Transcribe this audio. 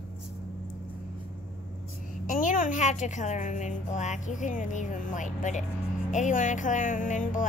And you don't have to color them in black. You can leave them white. But if you want to color them in black,